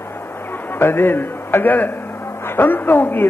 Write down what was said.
अगर संतों की।